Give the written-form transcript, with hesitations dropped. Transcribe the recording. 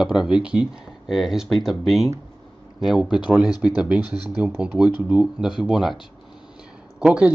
Dá para ver que respeita bem, né, o petróleo respeita bem o 61,8 da Fibonacci. Qual que é a